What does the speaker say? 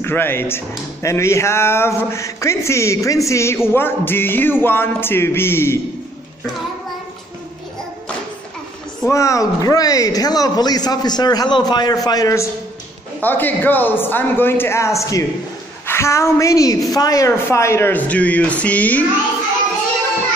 Great. Then we have Quincy. Quincy, what do you want to be? I want to be a police officer. Wow, great. Hello, police officer. Hello, firefighters. Okay, girls, I'm going to ask you, how many firefighters do you see?